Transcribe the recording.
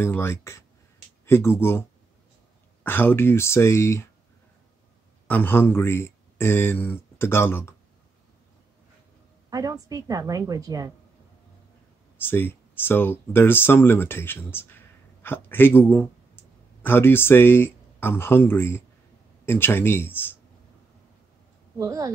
Like, hey Google, how do you say I'm hungry in Tagalog? I don't speak that language yet. See, so there's some limitations. Hey Google, how do you say I'm hungry in Chinese? 我饿。